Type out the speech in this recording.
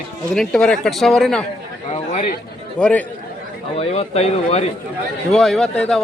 18.5. ಕಟ್ಸೋವರಿನ? Worry. Worry. ಅವು 55 worry. ಇವು 55.